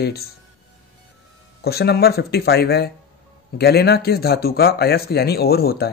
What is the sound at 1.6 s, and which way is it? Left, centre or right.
A man's voice, left.